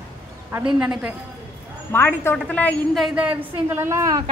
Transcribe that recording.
அப்படின்னு நினைப்பேன். மாடி தோட்டத்தில் இந்த விஷயங்களெல்லாம்.